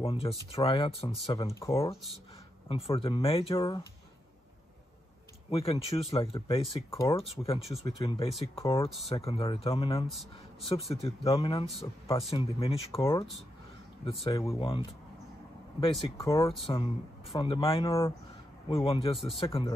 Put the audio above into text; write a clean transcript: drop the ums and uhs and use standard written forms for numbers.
Want just triads and 7 chords. And for the major, we can choose like the basic chords. We can choose between basic chords, secondary dominants, substitute dominants, or passing diminished chords. Let's say we want basic chords, and from the minor, we want just the secondary.